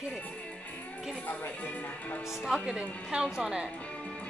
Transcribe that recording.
Get it. Get it. All right then. Stalk it and pounce on it.